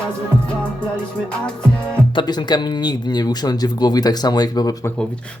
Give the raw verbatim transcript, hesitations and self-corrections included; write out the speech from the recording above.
Dwa, laliśmy akcję. Ta piosenka mi nigdy nie usiądzie w głowie tak samo jak Baba Makłowicz.